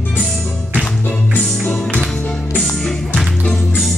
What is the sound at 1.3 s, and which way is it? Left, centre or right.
Music, left.